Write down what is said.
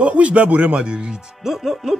Which Bible Rema dey read? No.